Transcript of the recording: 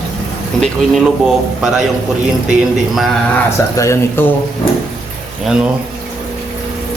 Hindi ko inilubog para yung kuryente hindi mahasa gaya nito. Yan o.